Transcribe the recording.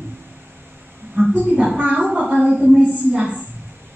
Aku tidak tahu kok kalau itu Mesias.